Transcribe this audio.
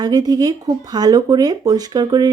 আগে থেকে খুব ভালো করে পরিষ্কার করে।